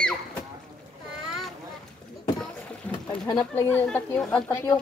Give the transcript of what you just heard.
Naghanap lagi ng tapioca.